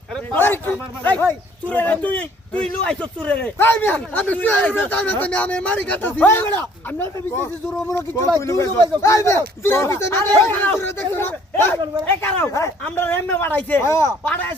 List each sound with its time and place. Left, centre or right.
0.3 s a man's voice: left
3.6 s a man's voice: left
7.9 s speech: left
12.5 s speech: left
13.0 s a man's voice: left
13.8 s speech: left